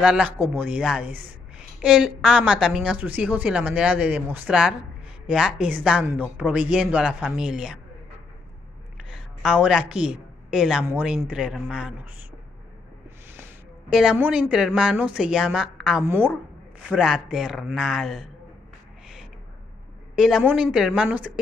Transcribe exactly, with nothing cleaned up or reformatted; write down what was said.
Dar las comodidades. Él ama también a sus hijos y la manera de demostrar, ¿ya?, es dando, proveyendo a la familia. Ahora aquí, el amor entre hermanos. El amor entre hermanos se llama amor fraternal. El amor entre hermanos.